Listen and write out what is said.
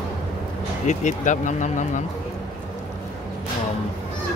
Eat, eat, nam, nam, nam, nam, nam.